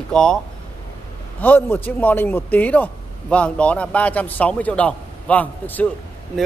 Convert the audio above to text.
Có hơn một chiếc Morning một tí thôi. Vâng, đó là 360 triệu đồng. Vâng, thực sự.